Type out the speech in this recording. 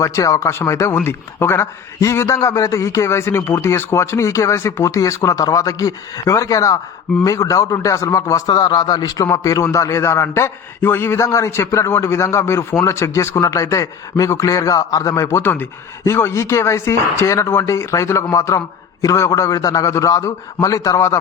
వచ్చే అవకాశం అయితే ఉంది. ఓకేనా? ఈ విధంగా మీరైతే ఈకేవైసీని పూర్తి చేసుకోవచ్చు. ఈకేవైసీ పూర్తి చేసుకున్న తర్వాతకి ఎవరికైనా మీకు డౌట్ ఉంటే అసలు మాకు వస్తుందా రాదా, లిస్టులో మా పేరు ఉందా లేదా అని అంటే ఇగో ఈ విధంగా నేను చెప్పినటువంటి విధంగా మీరు ఫోన్లో చెక్ చేసుకున్నట్లయితే మీకు క్లియర్గా అర్థమైపోతుంది. ఇగో ఈకేవైసీ చేయనటువంటి రైతులకు మాత్రం 21వ విడత నగదు రాదు. మళ్ళీ తర్వాత.